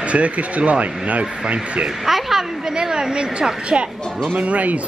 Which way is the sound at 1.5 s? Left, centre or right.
Right.